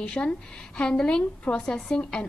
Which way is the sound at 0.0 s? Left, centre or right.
Centre.